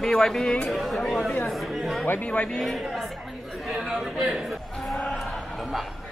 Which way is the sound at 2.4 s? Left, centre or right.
Centre.